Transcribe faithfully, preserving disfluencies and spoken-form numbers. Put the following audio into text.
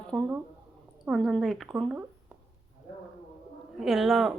ಹಾಕ್ಕೊಂಡು ಒಂದೊಂದೇ ಇಟ್ಕೊಂಡು ಎಲ್ಲ.